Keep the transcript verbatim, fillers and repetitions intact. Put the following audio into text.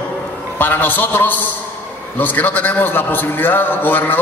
Para nosotros, los que no tenemos la posibilidad, gobernador.